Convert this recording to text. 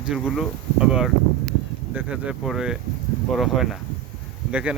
খেজুরগুলো আবার দেখা যায় পরে বড় হয় না। দেখেন।